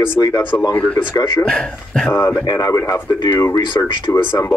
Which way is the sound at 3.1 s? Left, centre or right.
Left.